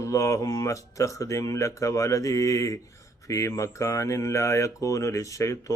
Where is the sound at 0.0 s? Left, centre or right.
Left.